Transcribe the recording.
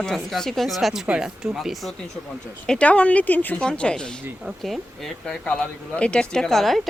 Sequence কাজ করা 2 piece. মাত্র 350। এটাও অনলি 350। ওকে, একটা কালার এগুলো, এটা একটা কালার।